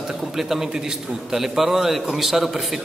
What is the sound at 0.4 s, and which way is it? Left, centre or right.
A man's voice, centre.